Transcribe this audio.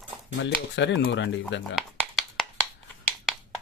మళ్ళీ ఒకసారి నూరండి ఈ విధంగా.